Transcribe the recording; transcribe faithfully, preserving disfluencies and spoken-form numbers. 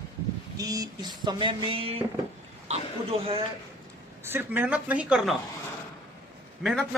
कि इस समय में आपको जो है सिर्फ मेहनत नहीं करना है, मेहनत में।